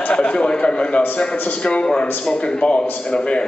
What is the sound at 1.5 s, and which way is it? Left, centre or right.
A man's voice, left.